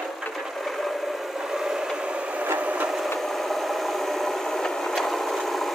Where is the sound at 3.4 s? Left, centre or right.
Centre.